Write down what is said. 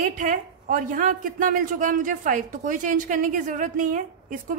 8 है और यहाँ कितना मिल चुका है मुझे 5, तो कोई चेंज करने की जरूरत नहीं है। इसको।